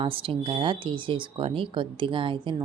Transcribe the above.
Fasting కదా, తీసేసుకొని కొద్దిగా అయితే.